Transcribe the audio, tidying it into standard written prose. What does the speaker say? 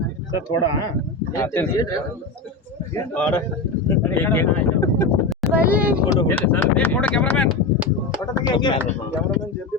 Sir, ಥೋಡಾ. Photo cameraman.